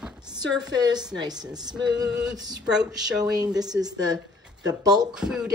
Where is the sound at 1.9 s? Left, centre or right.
Centre.